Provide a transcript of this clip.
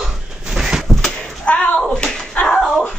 Ow! Ow!